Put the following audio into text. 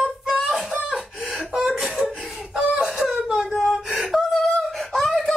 Okay. Oh my God.